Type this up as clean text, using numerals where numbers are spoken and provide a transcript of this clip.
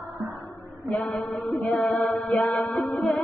Nhân nhân dân.